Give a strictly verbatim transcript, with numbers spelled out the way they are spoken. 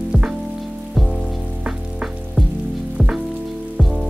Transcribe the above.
(no speech)